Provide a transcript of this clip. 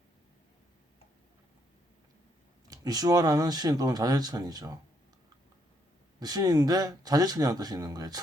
이슈와라는 신 또는 자재천이죠. 신인데 자재천이라는 뜻이 있는 거예요.